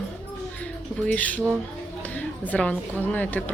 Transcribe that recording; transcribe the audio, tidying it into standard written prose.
Вийшло зранку, знаєте,